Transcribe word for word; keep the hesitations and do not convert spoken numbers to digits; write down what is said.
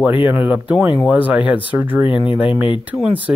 What he ended up doing was I had surgery and they made two incisions.